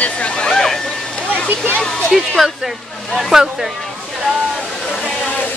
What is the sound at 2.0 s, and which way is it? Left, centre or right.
Speech, centre.